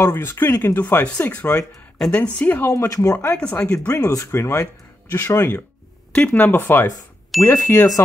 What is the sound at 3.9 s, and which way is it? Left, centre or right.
Speech, left.